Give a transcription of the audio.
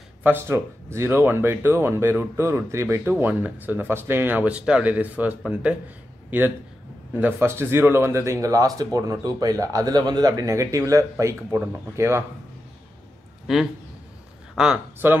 First row 0, 1 by 2, 1 by root 2, root 3 by 2, 1. So இந்த first line ஞாபகம் வச்சுட்டு அப்படியே ரிஃபர்ஸ் பண்ணிட்டு இதை இந்த ஃபஸ்ட்டு ஜீரோவில் வந்தது இங்கே லாஸ்ட்டு போடணும் டூ பையில், அதில் வந்தது அப்படியே நெகட்டிவ்ல பைக்கு போடணும். ஓகேவா? ம் ஆ சொல்ல.